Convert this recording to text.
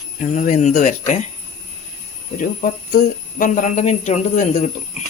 ഒന്ന് വെന്ത് വരട്ടെ. ഒരു 10-12 മിനിറ്റ് കൊണ്ട് ഇത് വെന്ത് കിട്ടും.